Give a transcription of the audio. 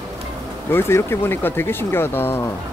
여기서 이렇게 보니까 되게 신기하다.